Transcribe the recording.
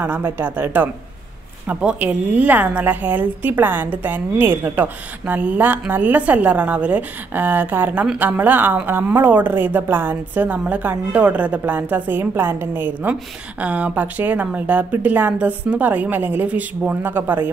കാണാൻ പറ്റാത്തത് കേട്ടോ. അപ്പോൾ എല്ലാം നല്ല ഹെൽത്തി പ്ലാന്റ് തന്നെയായിരുന്നു കേട്ടോ. നല്ല നല്ല സെല്ലറാണ് അവർ. കാരണം നമ്മൾ ഓർഡർ ചെയ്ത പ്ലാന്റ്സ്, നമ്മൾ കണ്ട് ഓർഡർ ചെയ്ത പ്ലാന്റ്സ് ആ സെയിം പ്ലാന്റ് തന്നെയായിരുന്നു. പക്ഷേ നമ്മളുടെ പിഡിലാന്തസ് എന്ന് പറയും, അല്ലെങ്കിൽ ഫിഷ് ബോൺ എന്നൊക്കെ പറയും.